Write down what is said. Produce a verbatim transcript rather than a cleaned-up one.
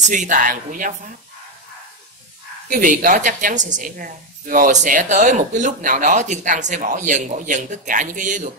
Suy tàn của giáo pháp. Cái việc đó chắc chắn sẽ xảy ra. Rồi sẽ tới một cái lúc nào đó chư tăng sẽ bỏ dần bỏ dần tất cả những cái giới luật.